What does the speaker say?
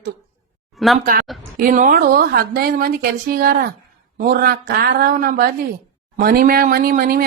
ನಮ್ ಕಾ ಈ ನೋಡು, 15 ಮಂದಿ ಕೆಲ್ಸಿಗಾರ, ಮೂರ್ನಾಲ್ಕು ಕಾರ ಅವ ನಮ್ ಬಲ್ಲಿ. ಮನಿ ಮ್ಯಾಗ ಮನಿ, ಮನಿ ಮ್ಯಾಗ.